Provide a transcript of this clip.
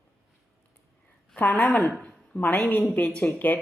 கணவன் மனைவியின் பேச்சை.